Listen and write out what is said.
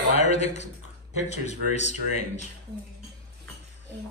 Why are the pictures very strange?